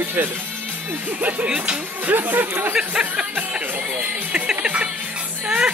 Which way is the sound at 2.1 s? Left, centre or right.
Right.